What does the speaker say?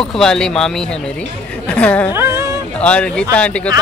वाली मामी है मेरी। और गीता आंटी को।